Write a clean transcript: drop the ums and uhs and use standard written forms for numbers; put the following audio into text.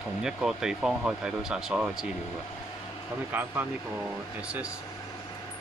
同一個地方可以睇到晒所有資料嘅。咁你揀翻呢個 Access。